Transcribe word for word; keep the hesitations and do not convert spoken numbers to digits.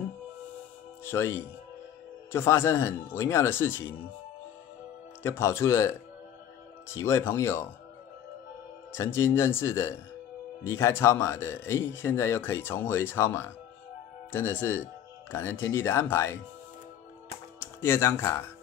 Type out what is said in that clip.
所以就发生很微妙的事情，就跑出了几位朋友曾经认识的，离开超马的，诶，现在又可以重回超马，真的是感恩天地的安排。第二张卡。